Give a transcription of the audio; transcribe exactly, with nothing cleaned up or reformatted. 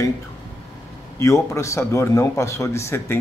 E o processador não passou de setenta.